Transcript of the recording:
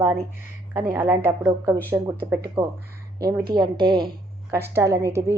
అని. కానీ అలాంటప్పుడు ఒక్క విషయం గుర్తుపెట్టుకో, ఏమిటి అంటే కష్టాలనేటివి.